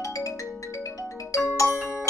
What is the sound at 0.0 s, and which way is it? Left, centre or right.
Music, left.